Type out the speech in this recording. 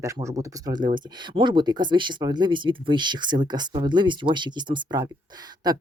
Теж може бути по справедливості. Може бути якась вища справедливість від вищих сил, якась справедливість у вашій якійсь там справі. Так.